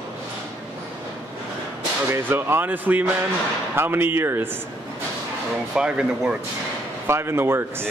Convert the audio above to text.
Okay, so honestly, man, how many years? Around 5 in the works. 5 in the works.